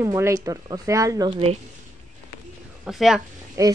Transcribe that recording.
Simulator, o sea, los de... O sea,